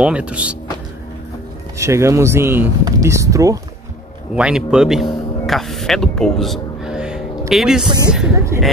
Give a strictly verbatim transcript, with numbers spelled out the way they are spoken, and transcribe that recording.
Quilômetros. Chegamos em Bistrô Wine Pub Café do Pouso. Eles Aqui, né?